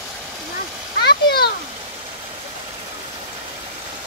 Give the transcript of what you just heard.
Ayo.